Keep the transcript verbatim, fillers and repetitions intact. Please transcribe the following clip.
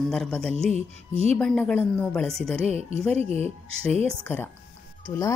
ಸಂದರ್ಭದಲ್ಲಿ ಈ ಬಣ್ಣಗಳನ್ನು ಬಳಸಿದರೆ ಇವರಿಗೆ ಶ್ರೇಯಸ್ಕರ. ತುಲಾ.